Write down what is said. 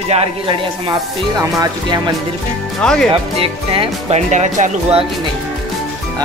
इंतजार की घड़ियाँ समाप्त हुई, हम आ चुके हैं मंदिर पे। आगे अब देखते हैं भंडारा चालू हुआ कि नहीं।